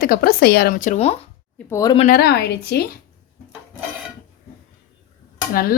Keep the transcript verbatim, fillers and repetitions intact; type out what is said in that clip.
அதுக்கப்புறம் செய்ய ஆரம்பிச்சிருவோம். இப்போ ஒரு மணி நேரம் ஆயிடுச்சு. நல்லா.